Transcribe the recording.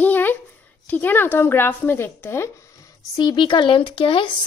है, ठीक है ना। तो हम ग्राफ में देखते हैं CB का लेंथ क्या है?